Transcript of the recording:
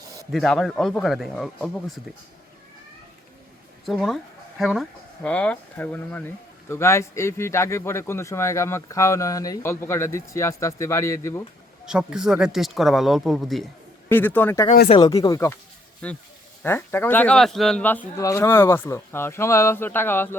দে দে, আবার অল্প করে দে, অল্প কিছু দে। চলবো না, খাইবো না? হ্যাঁ, খাইবো না মানে। তো গাইস, এই ফিট আগে পরে কোনো সময় আমাকে খাওয়ানো হয় নেই, অল্প কটা দিচ্ছি, আস্তে আস্তে বাড়িয়ে দিব। সব কিছু আগে টেস্ট করা ভালো, অল্প অল্প দিয়ে। মেয়েদের তো অনেক টাকা হয়েছে গেল, কি কবি ক? হ্যাঁ, টাকা টাকা বাঁচলো, বাঁচলো তো। সময় বাঁচলো। হ্যাঁ, সময় বাঁচলো, টাকা বাঁচলো।